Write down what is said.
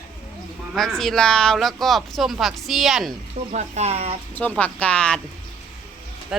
ผักชีลาวแล้วก็ส้มผักเสี้ยน ส้มผักกาด ส้มผักกาด